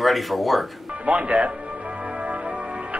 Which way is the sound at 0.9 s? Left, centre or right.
Right.